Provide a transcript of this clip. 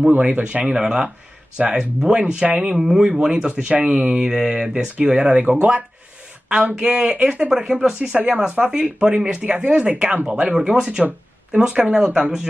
Muy bonito el Shiny, la verdad. O sea, es buen Shiny, muy bonito este Shiny de Skiddo y ahora de Gogoat. Aunque este, por ejemplo, sí salía más fácil por investigaciones de campo, ¿vale? Porque hemos caminado tanto, hemos hecho